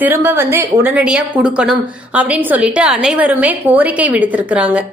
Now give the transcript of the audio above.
திரும்ப வந்து உடனடியா கொடுக்கணும் அப்படின்னு சொல்லிட்டு அனைவருமே கோரிக்கை விடுத்திருக்கிறாங்க.